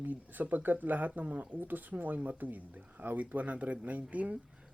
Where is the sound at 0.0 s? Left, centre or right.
Right.